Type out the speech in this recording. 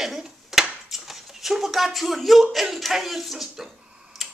Super got you a new entertainment system.